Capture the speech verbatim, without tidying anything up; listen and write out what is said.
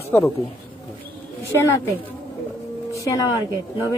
করো কি? সেনাতে, সেনা মার্কেট নবীন।